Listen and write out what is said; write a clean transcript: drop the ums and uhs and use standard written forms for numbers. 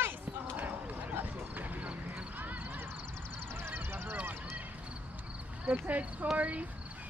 Good pitch, Tori.